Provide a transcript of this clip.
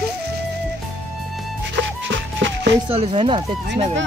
23 चलेछ होइन, 33मा।